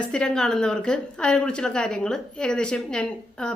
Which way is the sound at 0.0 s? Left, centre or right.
Centre.